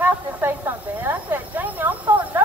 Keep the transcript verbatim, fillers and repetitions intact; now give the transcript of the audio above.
Have to say something. And I said, Jamie, I'm so nervous.